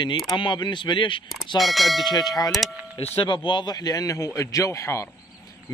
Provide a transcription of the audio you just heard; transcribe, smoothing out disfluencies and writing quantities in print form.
اما بالنسبة ليش صارت عندك هيك حاله، السبب واضح، لأنه الجو حار.